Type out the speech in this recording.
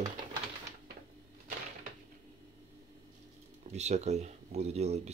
Без всякой буду делать, без.